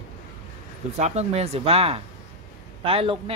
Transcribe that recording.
ទូរស័ព្ទហ្នឹងមានសេវាតែលោកអ្នក។